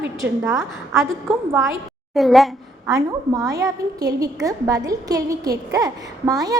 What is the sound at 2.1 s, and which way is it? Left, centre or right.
Speech, centre.